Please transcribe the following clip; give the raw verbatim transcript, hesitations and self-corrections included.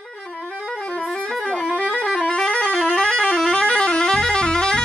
Tam jest wszystko sprawne, nie?